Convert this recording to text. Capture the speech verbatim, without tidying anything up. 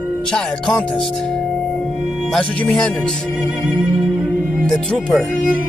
Child Contest. Maestro Jimi Hendrix, The Trooper.